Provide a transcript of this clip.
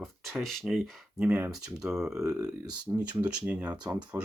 Wcześniej nie miałem z niczym do czynienia, co on tworzył.